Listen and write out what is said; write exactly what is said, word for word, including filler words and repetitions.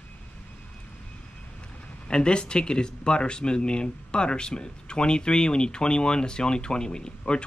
And this ticket is butter smooth, man. Butter smooth. twenty-three, we need twenty-one. That's the only twenty we need. Or